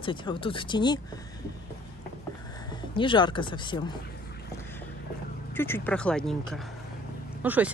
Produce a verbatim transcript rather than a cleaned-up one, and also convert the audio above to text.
А вот тут в тени не жарко совсем. Чуть-чуть прохладненько. Ну что,